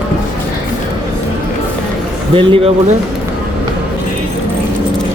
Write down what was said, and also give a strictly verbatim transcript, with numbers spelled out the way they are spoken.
Bell নিবা বলে।